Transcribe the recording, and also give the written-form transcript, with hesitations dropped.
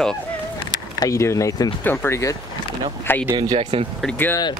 How you doing, Nathan? Doing pretty good, you know. How you doing, Jackson? Pretty good.